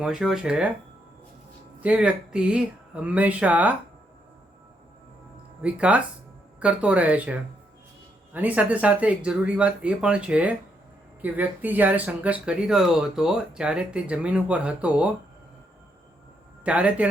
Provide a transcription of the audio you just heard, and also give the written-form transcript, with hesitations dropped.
પહોંચ્યો છે, તે વ્યક્તિ હંમેશા વિકાસ કરતો રહે છે. આની સાથે સાથે એક જરૂરી વાત એ પણ છે કે વ્યક્તિ જ્યારે સંઘર્ષ કરી રહ્યો હતો, જ્યારે તે જમીન ઉપર હતો, ત્યારે તેણે.